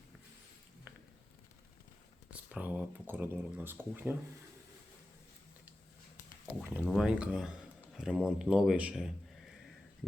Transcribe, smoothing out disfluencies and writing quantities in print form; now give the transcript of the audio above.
Справа по коридору у нас кухня. Кухня новенька, ремонт новий ще.